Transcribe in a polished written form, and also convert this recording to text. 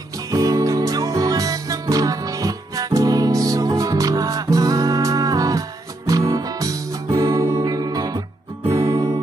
Kanlungan ng ating naging sumpaan.